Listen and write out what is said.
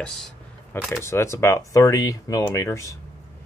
Okay, so that's about 30 millimeters.